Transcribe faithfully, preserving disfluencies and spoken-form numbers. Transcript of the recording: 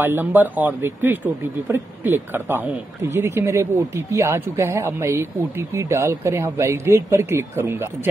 Number और request O T P पर click करता हूँ। तो ये देखिए मेरे O T P आ चुका है। अब मैं O T P डालकर यहाँ वैलिडेट पर क्लिक करूंगा। तो।